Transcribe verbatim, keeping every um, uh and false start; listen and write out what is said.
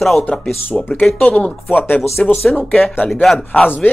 Outra pessoa, porque aí todo mundo que for até você, você não quer, tá ligado? Às vezes